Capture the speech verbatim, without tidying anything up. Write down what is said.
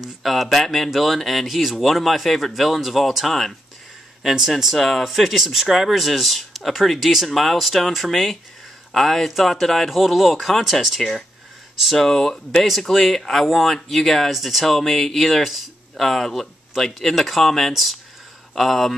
uh, Batman villain, and he's one of my favorite villains of all time. And since uh, fifty subscribers is a pretty decent milestone for me, I thought that I'd hold a little contest here. So basically, I want you guys to tell me either, uh, like in the comments, um,